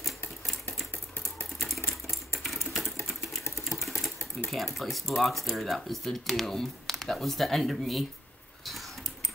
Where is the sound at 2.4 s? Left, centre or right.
Centre.